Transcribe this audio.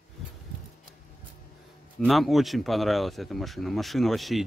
Нам очень понравилась эта машина. Машина вообще.